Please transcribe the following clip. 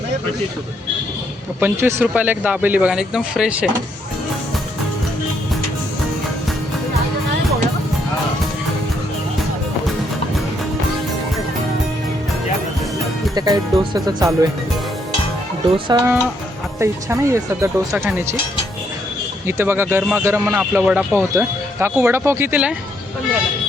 25 रुपयाला एक दाबेली बघा आणि एकदम फ्रेश आहे. इथे काही डोसाचं चालू आहे. डोसा आता इच्छा नाही आहे सध्या डोसा खाण्याची. इथे बघा, गरमागरम ना आपला वडापाव होतोय. काकू, वडापाव कितीला आहे?